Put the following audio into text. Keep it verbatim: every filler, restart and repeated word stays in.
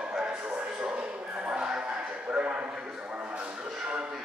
By the door. So I want eye contact. What I want to do is I want him on a real short leash.